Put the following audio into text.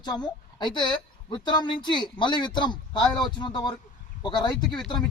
వచ్చాము. అయితే విత్తనం నుంచి మళ్ళీ విత్తనం కాయలో వచ్చినంత వరకు ఒక రైతుకి విత్తనం.